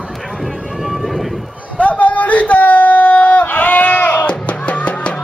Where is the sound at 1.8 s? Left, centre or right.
Left.